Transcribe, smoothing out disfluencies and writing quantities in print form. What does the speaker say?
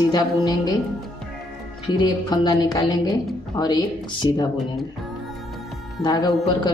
सीधा बुनेंगे, फिर एक फंदा निकालेंगे और एक सीधा बुनेंगे। धागा ऊपर कर।